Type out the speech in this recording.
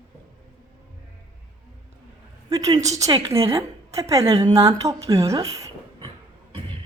Bütün çiçeklerin tepelerinden topluyoruz.